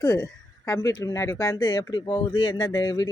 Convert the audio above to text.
Computer முன்னாடி உட்காந்து எப்படி போகுது, எந்தெந்த வீடியோ.